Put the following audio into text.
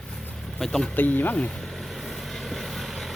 ไม่ต้องตีมั้ง